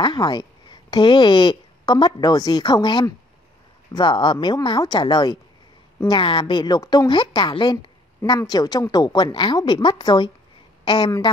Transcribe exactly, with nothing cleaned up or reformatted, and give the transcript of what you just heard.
Hỏi, thế có mất đồ gì không em? Vợ miếu máu trả lời, nhà bị lục tung hết cả lên, năm triệu trong tủ quần áo bị mất rồi. Em đang.